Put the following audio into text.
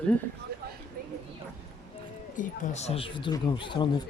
I pasaż w drugą stronę.